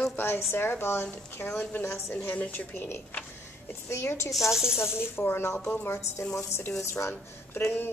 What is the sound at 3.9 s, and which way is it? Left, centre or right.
Speech, left.